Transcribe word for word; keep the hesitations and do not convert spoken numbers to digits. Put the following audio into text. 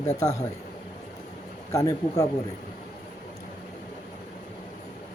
ব্যথা হয়, কানে পোকা পড়ে।